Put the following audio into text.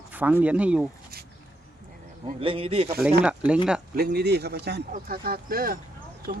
ฟังเหรียญให้อยู่ เร่งดีๆครับ เล็งละเล็งละ เร่งดีๆครับอาจารย์ เอาคักๆเด้อสง